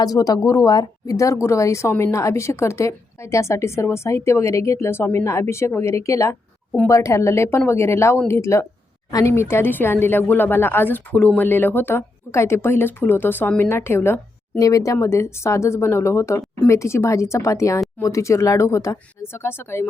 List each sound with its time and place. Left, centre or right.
0.0 s speech: left
1.1 s a woman's voice: left
14.6 s a woman's voice: left